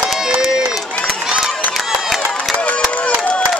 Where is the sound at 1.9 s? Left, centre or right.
Centre.